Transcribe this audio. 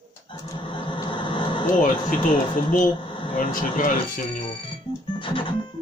О, это хитовый футбол. Раньше играли все в него.